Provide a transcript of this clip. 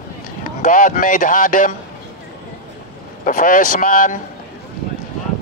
God made Adam, the first man.